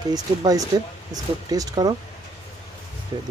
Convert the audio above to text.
Step by step इसको test करो।